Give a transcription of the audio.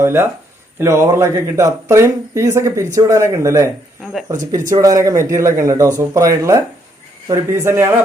ഇതിൽ ഓവറിലൊക്കെ കിട്ടുക. അത്രയും പീസൊക്കെ പിരിച്ചുവിടാനൊക്കെ ഉണ്ട് അല്ലേ? കുറച്ച് പിരിച്ചുവിടാനൊക്കെ മെറ്റീരിയലൊക്കെ ഉണ്ട് കേട്ടോ. സൂപ്പർ ആയിട്ടുള്ള ഒരു പീസ് തന്നെയാണ്.